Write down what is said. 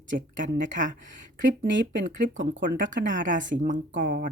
17 กันนะคะ คลิปนี้เป็นคลิปของคนลัคนาราศีมังกร